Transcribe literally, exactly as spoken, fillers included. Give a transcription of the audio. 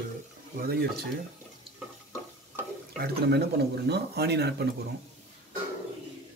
வதங்கிருச்சு. அடுத்து நம்ம என்ன பண்ண போகிறோம்னா ஆனியன் ஆட் பண்ண போகிறோம்.